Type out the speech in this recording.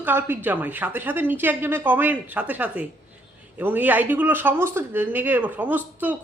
Culprit জামাই। সাথে সাথে নিচে একজনের কমেন্ট সাথে সাথে, এবং এই আইডিগুলো সমস্ত